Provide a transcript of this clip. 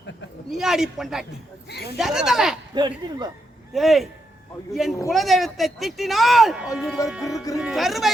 நீ அடி பொண்டாட்டி. தருதல. டேய், என் குலதெய்வத்தை திட்டினால் கருவை.